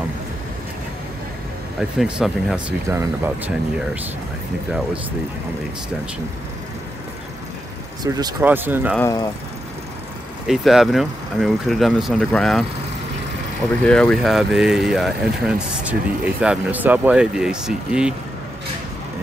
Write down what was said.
I think something has to be done in about 10 years. I think that was the only extension. So we're just crossing 8th Avenue. I mean, we could have done this underground. Over here we have a entrance to the 8th Avenue subway, the ACE.